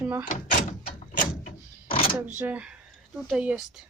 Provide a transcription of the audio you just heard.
Ma. Także tutaj jest.